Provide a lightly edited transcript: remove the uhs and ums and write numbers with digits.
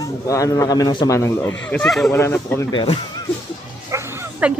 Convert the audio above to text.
Ano lang kami ng sama ng loob. Kasi po wala na po kami pera.